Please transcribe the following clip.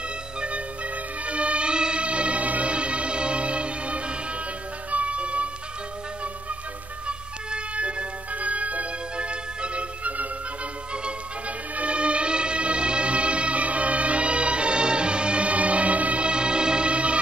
(no speech)